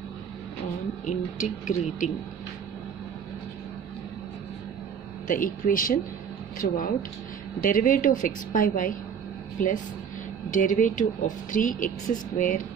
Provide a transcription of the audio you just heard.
On integrating the equation throughout, derivative of x by y plus derivative of 3x square.